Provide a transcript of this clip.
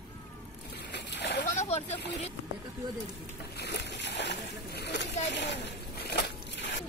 ওখানে পড়ছে।